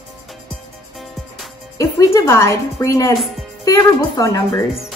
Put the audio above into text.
If we divide Rena's favorable phone numbers